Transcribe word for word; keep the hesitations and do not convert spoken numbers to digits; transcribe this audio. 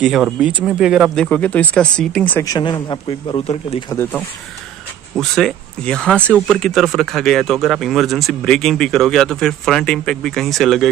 है। और बीच में भी अगर आप देखोगे तो इसका सीटिंग सेक्शन है ना, मैं आपको एक बार उतर के दिखा देता हूँ, उसे यहाँ से ऊपर की तरफ रखा गया है। तो अगर आप इमरजेंसी ब्रेकिंग भी करोगे या तो फिर फ्रंट इम्पैक्ट भी कहीं से लगेगा।